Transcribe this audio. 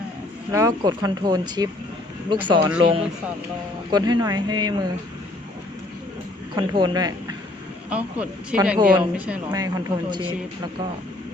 แล้วก็กด Control Shift ลูกศรลง ลูกศรลง กดให้หน่อยให้มือ Control ด้วย เอากด Shift อย่างเดียวไม่ใช่เหรอ ไม่ Control Shift แล้วก็